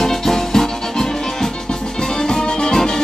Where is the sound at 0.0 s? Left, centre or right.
Centre.